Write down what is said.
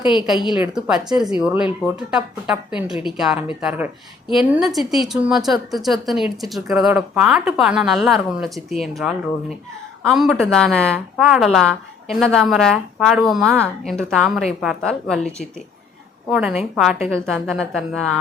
கையில் எடுத்து பச்சரிசி உருளையில் போட்டு டப்பு டப் என்று இடிக்க ஆரம்பித்தார்கள். என்ன சித்தி சும்மா சொத்து சொத்துன்னு இடிச்சிட்டு இருக்கிறதோட பாட்டு பாடினா நல்லா இருக்கும்ல சித்தி என்றாள் ரோஹிணி. அம்புட்டு தானே பாடலாம், என்ன தாமரை பாடுவோமா என்று தாமரை பார்த்தாள் வள்ளி சித்தி. உடனே பாட்டுகள் தந்தன தந்தன.